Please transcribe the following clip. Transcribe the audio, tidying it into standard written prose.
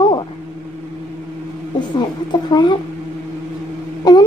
It's like, what the crap? And then